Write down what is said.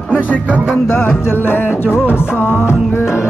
नशे का गंदा चले जो सांग।